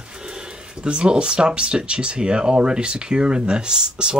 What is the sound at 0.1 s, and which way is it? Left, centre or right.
Speech, right.